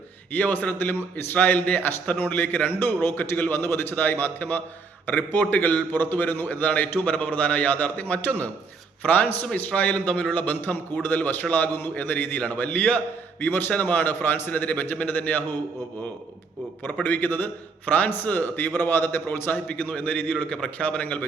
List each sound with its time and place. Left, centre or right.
0.3 s a man's voice: left
13.4 s a man's voice: left
16.8 s a man's voice: left
19.9 s a man's voice: left